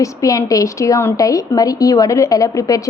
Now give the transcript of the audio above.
Crispy and టేస్టీగా ఉంటాయి. మరి ఈ వడలు ఎలా ప్రిపేర్